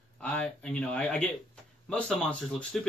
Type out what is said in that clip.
I get most of the monsters look stupid.